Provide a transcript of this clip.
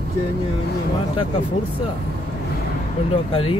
Wanataka fursa kwenda.